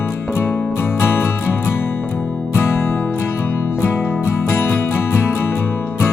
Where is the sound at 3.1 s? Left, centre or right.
Left.